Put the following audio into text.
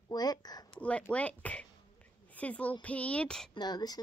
Wick, Litwick, Sizzlipede. No, this